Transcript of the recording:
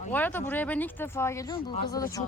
Bu arada buraya ben ilk defa geliyorum. Bu kıza da çok